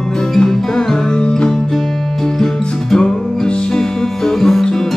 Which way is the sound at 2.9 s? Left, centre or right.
Centre.